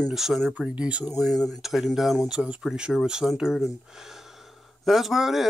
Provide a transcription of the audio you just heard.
To center pretty decently, and then I tightened down once I was pretty sure it was centered, and that's about it.